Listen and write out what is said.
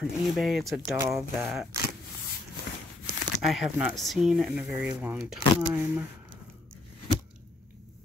From eBay. It's a doll that I have not seen in a very long time.